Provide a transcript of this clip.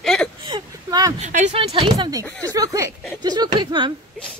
Mom, I just want to tell you something. Just real quick. Just real quick, Mom.